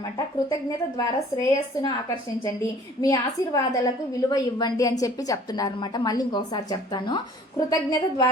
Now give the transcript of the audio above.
కృతజ్ఞత ద్వారా శ్రేయస్సును ఆకర్షించండి, మీ ఆశీర్వాదాలకు విలువ ఇవ్వండి అని చెప్పి చెప్తున్నారు అనమాట. మళ్ళీ ఇంకొకసారి చెప్తాను. కృతజ్ఞత ద్వారా.